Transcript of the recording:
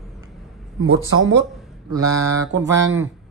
161 là con vang.